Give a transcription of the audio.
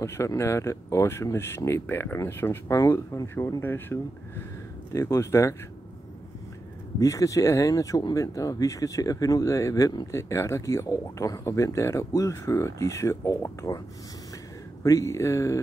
Og sådan er det også med snebærene, som sprang ud for en 14 dage siden. Det er gået stærkt. Vi skal til at have en atomvinter, og vi skal til at finde ud af, hvem det er, der giver ordre, og hvem det er, der udfører disse ordre. Fordi